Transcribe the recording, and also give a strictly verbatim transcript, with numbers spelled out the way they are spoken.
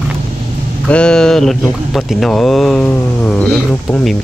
Ờ luôn nó bắt tiền nó luôn nó bông mìm.